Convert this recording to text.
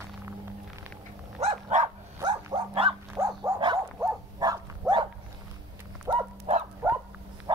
(no speech)